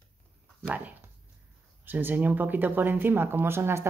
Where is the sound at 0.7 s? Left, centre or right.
Right.